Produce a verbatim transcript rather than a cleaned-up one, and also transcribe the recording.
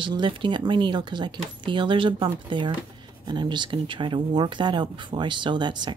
Just lifting up my needle because I can feel there's a bump there, and I'm just gonna try to work that out before I sew that section.